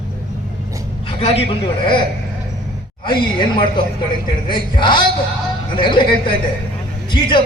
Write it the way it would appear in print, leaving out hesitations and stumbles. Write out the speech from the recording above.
ಹಾಗಾಗಿ ಬಂಧುಗಳೇ, ತಾಯಿ ಏನ್ ಮಾಡ್ತಾ ಹೋಗ್ತಾಳೆ ಅಂತ ಹೇಳಿದ್ರೆ, ಯಾವ್ದು ನಾನು ಎಲ್ಲ ಹೇಳ್ತಾ ಇದ್ದೆ, ಜೀಜ.